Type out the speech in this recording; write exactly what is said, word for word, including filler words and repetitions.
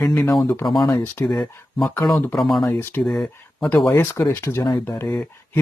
ಹೆಣ್ಣಿನ ಒಂದು ಪ್ರಮಾಣ ಎಷ್ಟಿದೆ, ಮಕ್ಕಳ ಒಂದು ಪ್ರಮಾಣ ಎಷ್ಟಿದೆ, ಮತ್ತೆ ವಯಸ್ಕರು ಎಷ್ಟು ಜನ ಇದ್ದಾರೆ.